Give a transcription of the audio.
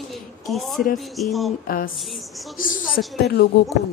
कि सिर्फ इन 70 लोगों को।